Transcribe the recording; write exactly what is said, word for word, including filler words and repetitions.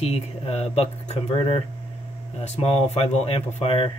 uh, buck converter, a small five volt amplifier.